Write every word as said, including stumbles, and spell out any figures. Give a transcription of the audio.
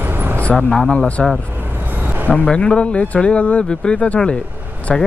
Sir ನಾನಲ್ಲ sir. ನಮ್ಮ ಬೆಂಗಳೂರಲ್ಲಿ ಚಳಿಗಾಲದಲ್ಲಿ ವಿಪರೀತ ಚಳಿ, ಸೆಕೆ.